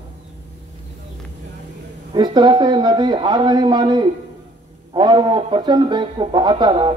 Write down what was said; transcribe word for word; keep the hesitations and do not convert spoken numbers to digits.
इस तरह से नदी हार नहीं मानी और वो प्रचंड वेग को बहाता रहा।